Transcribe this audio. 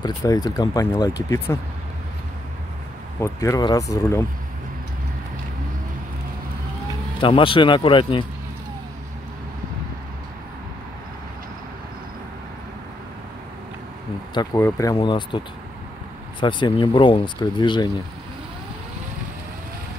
Представитель компании Лайки Пицца. Вот первый раз за рулем. Там машина аккуратнее. Такое прям у нас тут совсем не броуновское движение.